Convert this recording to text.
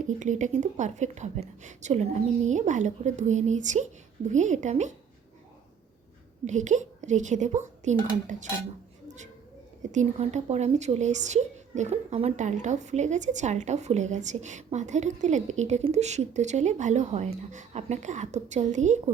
ইডলিটা কিন্তু পারফেক্ট হবে না। চলুন, আমি নিয়ে ভালো করে ধুয়ে নিয়েছি। ধুয়ে এটা আমি ঢেকে রেখে দেবো 3 ঘন্টার জন্য। 3 ঘন্টা পর আমি চলে এসেছি। দেখুন, আমার ডালটাও ফুলে গেছে, চালটাও ফুলে গেছে। মাথায় রাখতে লাগবে, এটা কিন্তু সিদ্ধ চালে ভালো হয় না, আপনাকে আতপ চাল দিয়েই।